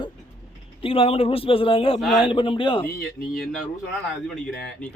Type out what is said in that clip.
Ticket வாங்க மாட்டேன் rules பேசுகிறாங்க. அப்போ நான் என்ன பண்ண முடியும்? நீங்க என்ன ரூல்ஸ் சொன்னா நான் இது பண்ணிக்கிறேன். நீ.